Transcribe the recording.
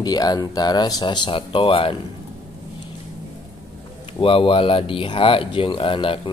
Di antara sasatoan. Wa waladiha jeung anak.